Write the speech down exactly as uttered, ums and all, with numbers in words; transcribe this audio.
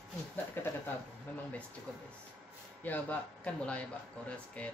Hmm, tak kata-kata pun memang best, cukup best. Ya bak kan mulai bak chorus ke.